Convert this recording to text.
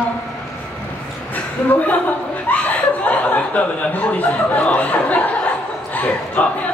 뭐야? 아, 냅다 그냥 해버리시는 거예요? 아, 오케이. 오케이. 아.